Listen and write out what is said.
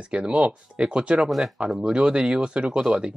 ですけれども、こちらもね、無料で利用することができ